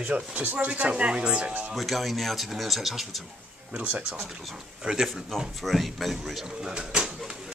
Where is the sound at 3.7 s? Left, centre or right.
Right.